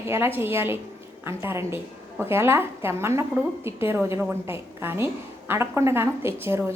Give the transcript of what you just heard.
ఎలా చెయ్యాలి అంటారండి. ఒకవేళ తెమ్మన్నప్పుడు తిట్టే రోజులు ఉంటాయి, కానీ అడగకుండాను తెచ్చే రోజు.